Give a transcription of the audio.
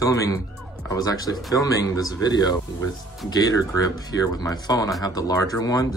I was actually filming this video with GatorGrip here with my phone. I have the larger one.